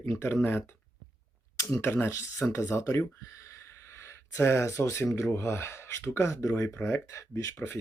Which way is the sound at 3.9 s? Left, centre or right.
Left.